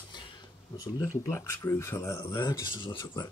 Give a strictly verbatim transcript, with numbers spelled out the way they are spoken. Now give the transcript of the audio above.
There's a little black screw fell out of there just as I took that.